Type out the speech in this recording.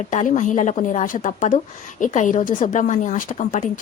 పెట్టాలి. మహిళలకు నిరాశ తప్పదు. ఇక ఈరోజు సుబ్రహ్మణ్య అష్టకం పఠించ.